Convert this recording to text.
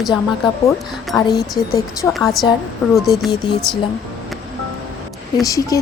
জামা কাপড়, আর এই যে দেখছো আচার রোদে দিয়ে দিয়েছিলাম। ঋষিকে।